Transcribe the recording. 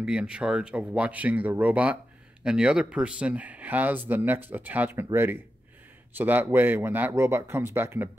Be in charge of watching the robot, and the other person has the next attachment ready. So that way, when that robot comes back in the